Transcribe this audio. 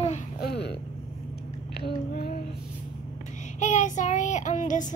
Hey guys, sorry, this